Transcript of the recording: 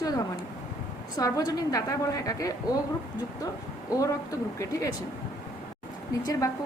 ধমনী। সর্বজনীন দাতা বলা হয় কাকে? ও গ্রুপ যুক্ত ও রক্ত গ্রুপকে, ঠিক আছে। নিচের বাক্য।